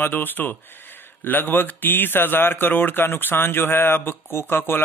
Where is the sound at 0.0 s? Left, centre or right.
Left.